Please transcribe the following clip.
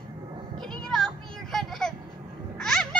Can you get off me? You're kind of heavy. I'm